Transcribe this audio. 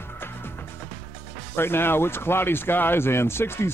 Right now, it's cloudy skies and 60.